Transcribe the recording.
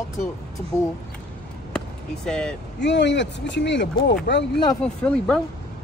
To Bull. He said, You don't even, what you mean a bull, bro? You not from Philly, bro.